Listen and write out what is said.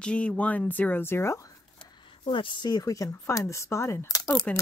G100. Let's see if we can find the spot and open